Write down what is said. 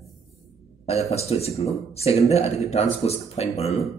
அதை ஃபஸ்ட்டு வச்சுக்கணும். செகண்டு அதுக்கு டிரான்ஸ்போஸ் ஃபைண்ட் பண்ணணும்.